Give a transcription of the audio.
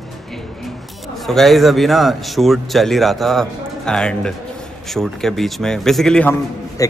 so guys अभी ना shoot चल ही रहा था एंड शूट के बीच में बेसिकली हम एक